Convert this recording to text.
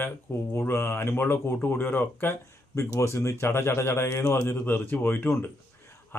അനുമോളുടെ കൂട്ടുകൂടിയവരൊക്കെ ബിഗ് ബോസിൽ നിന്ന് ചട ചട ചടയെന്ന് പറഞ്ഞിട്ട് തെറിച്ച് പോയിട്ടുമുണ്ട്.